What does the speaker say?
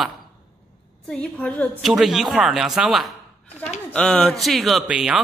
这一块就这一块2、3万。这个北洋。